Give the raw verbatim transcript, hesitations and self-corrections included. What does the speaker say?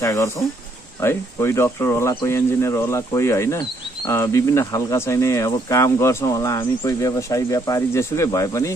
गर्छौँ है। कोही डाक्टर होला, कोही इन्जिनियर होला, कोही होइन विभिन्न खालका चाहिँ नि अब काम गर्छौँ होला हामी, कोही व्यवसायी व्यापारी जेसुकै भए पनि।